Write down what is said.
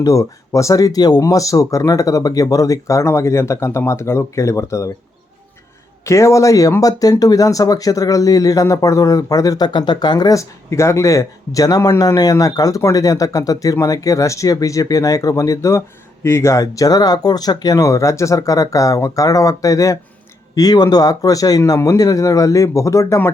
ಒಂದು ಹೊಸ ರೀತಿಯ ಹುಮ್ಮಸ್ಸು ಕರ್ನಾಟಕದ ಬಗ್ಗೆ ಬರೋದಕ್ಕೆ ಕಾರಣವಾಗಿದೆ ಅಂತಕ್ಕಂಥ ಮಾತುಗಳು ಕೇಳಿ ಬರ್ತದವೆ. ಕೇವಲ 88 ವಿಧಾನಸಭಾ ಕ್ಷೇತ್ರಗಳಲ್ಲಿ ಲೀಡನ್ನು ಪಡೆದಿರ್ತಕ್ಕಂಥ ಕಾಂಗ್ರೆಸ್ ಈಗಾಗಲೇ ಜನಮನ್ನಣೆಯನ್ನು ಕಳೆದುಕೊಂಡಿದೆ ಅಂತಕ್ಕಂಥ ತೀರ್ಮಾನಕ್ಕೆ ರಾಷ್ಟ್ರೀಯ ಬಿಜೆಪಿಯ ನಾಯಕರು ಬಂದಿದ್ದು, ಈಗ ಜನರ ಆಕ್ರೋಶಕ್ಕೇನು ರಾಜ್ಯ ಸರ್ಕಾರ ಕಾರಣವಾಗ್ತಾ ಇದೆ. ಈ ಒಂದು ಆಕ್ರೋಶ ಇನ್ನು ಮುಂದಿನ ದಿನಗಳಲ್ಲಿ ಬಹುದೊಡ್ಡ ಮಟ್ಟ.